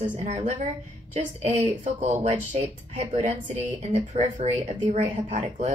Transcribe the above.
In our liver, just a focal wedge-shaped hypodensity in the periphery of the right hepatic lobe.